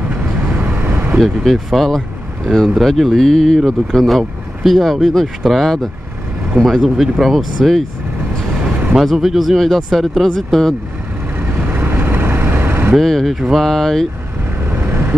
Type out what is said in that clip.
E aqui quem fala é André de Lira, do canal Piauí na Estrada, com mais um vídeo para vocês. Mais um videozinho aí da série Transitando. Bem, a gente vai